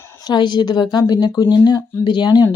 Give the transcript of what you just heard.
Fry ചെയ്ത് വെക്കാം. പിന്നെ കുഞ്ഞിന് ബിരിയാണി.